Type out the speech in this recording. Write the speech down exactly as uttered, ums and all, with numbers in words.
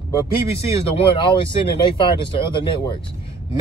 But P B C is the one always sending their fighters to other networks.